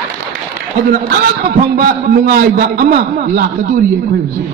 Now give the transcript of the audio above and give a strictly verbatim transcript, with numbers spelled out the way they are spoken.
ꯑꯗꯨꯅ ꯑꯉꯛꯄ ꯐꯪꯕ ꯅꯨꯡꯉꯥꯏꯕ ꯑꯃ ꯂꯥꯛꯀꯗꯣꯔꯤ ꯑꯩꯈꯣꯏ ꯍꯧꯖꯤꯛ।